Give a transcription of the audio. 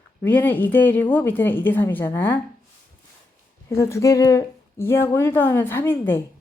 위에는 2대 1이고 밑에는 2대 3이잖아. 그래서 두 개를 2하고 1 더하면 3인데.